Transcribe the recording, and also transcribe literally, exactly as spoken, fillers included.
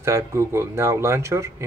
Type Google Now Launcher.